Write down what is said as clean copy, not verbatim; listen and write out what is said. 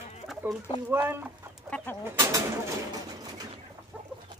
21.